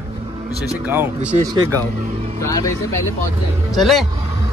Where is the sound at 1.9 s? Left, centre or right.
Right.